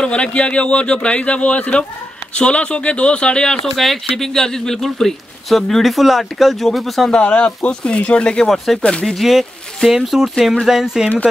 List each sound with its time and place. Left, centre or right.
0.0 s speech: left
3.7 s speech: centre
7.1 s speech: left
8.7 s speech: centre